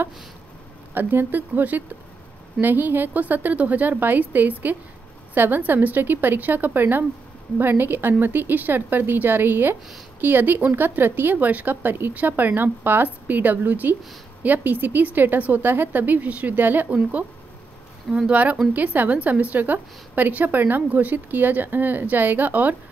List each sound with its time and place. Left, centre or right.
0.9 s a woman's voice: right
18.3 s a woman's voice: right